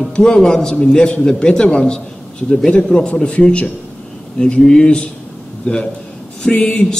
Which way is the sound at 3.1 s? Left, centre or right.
Left.